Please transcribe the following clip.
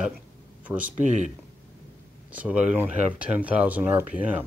For speed, so that I don't have 10,000 RPM.